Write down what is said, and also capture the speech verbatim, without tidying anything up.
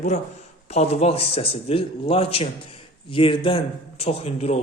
Bura podval hissəsidir. Lakin yerdən çox hündür.